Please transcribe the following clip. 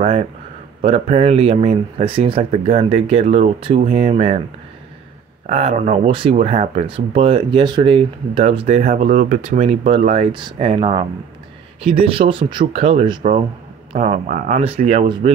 Right? But apparently, I mean, it seems like the gun did get a little to him, and I don't know. We'll see what happens. But yesterday, Dubbs did have a little bit too many Bud Lights, and he did show some true colors, bro. Honestly, I was really